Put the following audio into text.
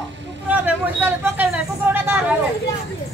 କୁକୁର ବେ, ମୁଇଁ ତାହେଲେ ପକେଇ ନାଇଁ, କୁକୁରଟା ତାର।